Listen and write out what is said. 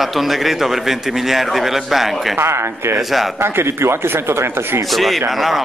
Fatto un decreto per 20 miliardi per le banche. Anche, esatto. Anche di più, anche 135. Sì, ma no,